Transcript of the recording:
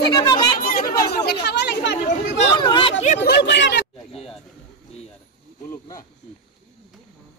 দেখাব লাগিব। কি ভুল কৰিলে? बोलुक ना।